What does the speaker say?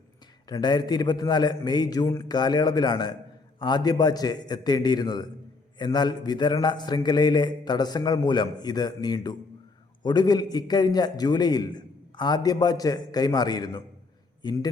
2024 May June കാലയളവിലാണ് ആദ്യ batch എത്തേണ്ടിയിരുന്നത്. എന്നാൽ വിതരണ ശൃംഖലയിലെ തടസ്സങ്ങൾ മൂലം ഇത് നീണ്ടു. ഒടുവിൽ ഇക്കഴിഞ്ഞ ജൂലൈയിൽ ആദ്യ ബാച്ച് കൈമാറിയിരുന്നു. ഇന്ത്യൻ.